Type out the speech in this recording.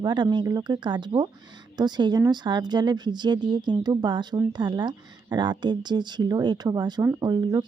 এবার আমি এগুলোকে কাচবো। তো সেই জন্য সার্ফ জলে ভিজিয়ে দিয়ে কিন্তু বাসন থালা রাতের যে ছিল এঁঠো বাসন ওইগুলো।